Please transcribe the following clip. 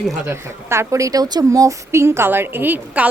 তারপরে এটা হচ্ছে মফ পিঙ্ক কালার। এই।